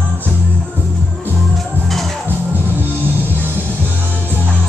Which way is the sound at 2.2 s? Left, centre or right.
Right.